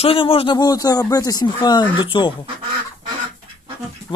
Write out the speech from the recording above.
Що не можна було це робити 7 хвилин до цього?